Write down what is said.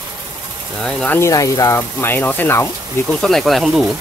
Đấy, nó ăn như này thì là máy nó sẽ nóng, vì công suất này con này không đủ.